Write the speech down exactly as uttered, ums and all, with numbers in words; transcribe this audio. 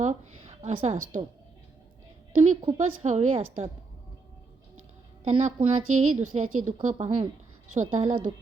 असा असतो. तुम्ही खूपच हळवे असतात. त्यांना कुणाचेही दुसऱ्याचे दुःख पाहून स्वतःला दुःख.